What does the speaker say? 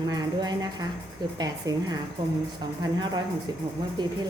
มาด้วยนะคะ คือ 8 สิงหาคม 2566 เมื่อปีที่